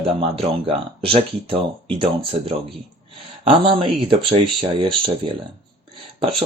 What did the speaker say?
Adama Drąga, rzeki to idące drogi. A mamy ich do przejścia jeszcze wiele. Patrząc